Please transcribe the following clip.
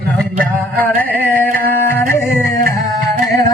நானே நானே நானே.